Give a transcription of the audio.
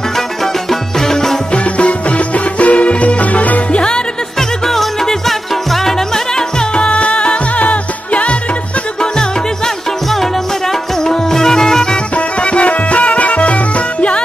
یار د سترګو نه دې ځار شم غاړه مه راکوه، یار د سترګو نه دې ځار شم غاړه مه راکوه.